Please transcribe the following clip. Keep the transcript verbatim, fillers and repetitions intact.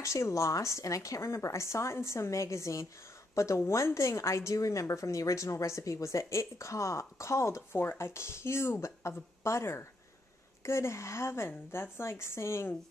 Actually lost, and I can't remember. I saw it in some magazine, but the one thing I do remember from the original recipe was that it ca- called for a cube of butter. Good heaven, that's like saying